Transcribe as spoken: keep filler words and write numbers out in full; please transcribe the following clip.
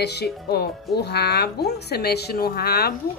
Mexe, ó, o rabo, você mexe no rabo.